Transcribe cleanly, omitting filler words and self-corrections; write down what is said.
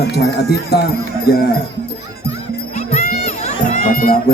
ชัยอาทิตย์ตั้งแยก มากลางเว